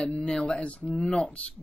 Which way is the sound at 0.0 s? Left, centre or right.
Centre.